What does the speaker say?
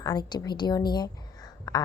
আরেকটি ভিডিও নিয়ে।